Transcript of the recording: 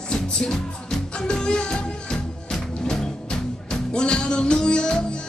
I know you. Well, I don't know you.